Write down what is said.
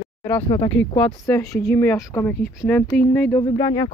Teraz na takiej kładce siedzimy, ja szukam jakiejś przynęty innej do wybrania.